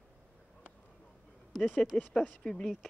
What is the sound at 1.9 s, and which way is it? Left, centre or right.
Speech, centre.